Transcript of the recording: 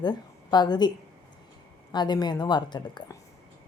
ഇത് പകുതി ആദ്യമേ ഒന്ന് വറുത്തെടുക്കുക.